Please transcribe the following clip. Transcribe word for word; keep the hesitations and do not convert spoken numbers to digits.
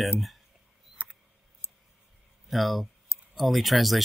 Now, only translation.